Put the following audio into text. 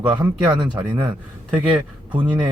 함께하는 자리는 되게 본인의